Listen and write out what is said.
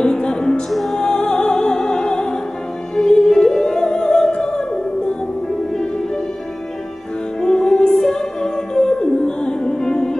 Cạnh cha nhìn đứa con nằm ngủ giấc yên lành.